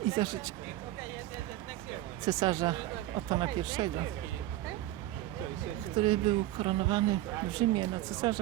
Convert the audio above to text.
I za życia cesarza Otona I, który był koronowany w Rzymie na cesarza.